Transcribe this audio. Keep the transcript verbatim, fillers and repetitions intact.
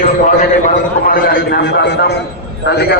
కోగంటి భరత్ కుమార్ గారి జ్ఞాపకార్థం తల్లిగారు.